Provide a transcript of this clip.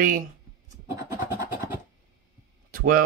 12.